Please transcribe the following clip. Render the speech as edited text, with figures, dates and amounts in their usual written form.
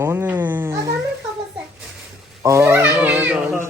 O ne? Adamın kafası. Arkadaşlar.